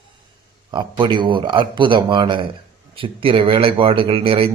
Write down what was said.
அப்படி ஓர் அற்புதமான சித்திர வேலைப்பாடுகள் நிறைந்த.